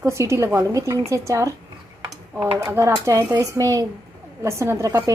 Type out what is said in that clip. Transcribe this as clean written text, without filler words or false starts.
को सीटी लगवा लूँगी 3 से 4। और अगर आप चाहें तो इसमें लहसुन अदरक का पेस्ट।